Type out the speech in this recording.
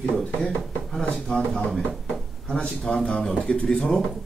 어떻게? 하나씩 더한 다음에 어떻게 둘이 서로?